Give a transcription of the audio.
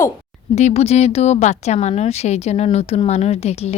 দিবু যেহেতু বাচ্চা মানুষ, সেই জন্য নতুন মানুষ দেখলে।